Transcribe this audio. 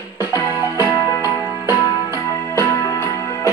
(no speech)